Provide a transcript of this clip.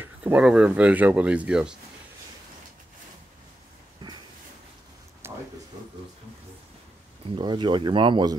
Come on over here and finish opening these gifts. I like this coat, though. It's comfortable. I'm glad you like your mom wasn't.